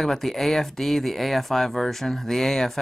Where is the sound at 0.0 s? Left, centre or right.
Centre.